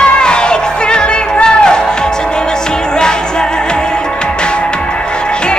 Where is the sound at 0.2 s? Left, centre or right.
Left.